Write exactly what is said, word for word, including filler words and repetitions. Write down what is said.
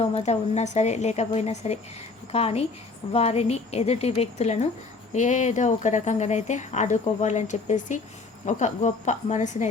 స్తోమత ఉన్నా సరే లేకపోయినా సరే, కానీ వారిని ఎదుటి వ్యక్తులను ఏదో ఒక రకంగానైతే ఆదుకోవాలని చెప్పేసి ఒక గొప్ప మనసుని.